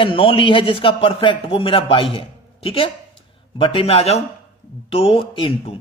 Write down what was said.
9 ली है जिसका परफेक्ट वो मेरा बाई है, ठीक है। बटे में आ जाओ 2 इंटू।